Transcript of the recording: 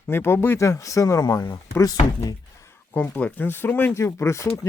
Не побите, все нормально. Присутній комплект інструментів, присутній.